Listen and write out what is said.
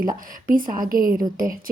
Piece ಹಾಗೇ ಇರುತ್ತೆ.